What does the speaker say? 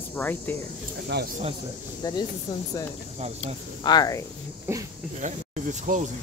Right there. That's not a sunset. That is a sunset. That's not a sunset. All right. Yeah, it's closing.